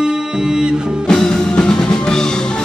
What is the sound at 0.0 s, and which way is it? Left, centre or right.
Music, centre.